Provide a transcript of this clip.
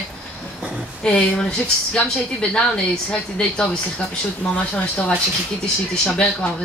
אני חושבת שגם כשהייתי ב down, שיחקתי די טוב, היא שיחקה פשוט ממש ממש טוב עד שחיכיתי שהיא תישבר כבר.